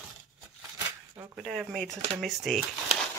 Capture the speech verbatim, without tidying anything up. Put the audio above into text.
How could I have made such a mistake?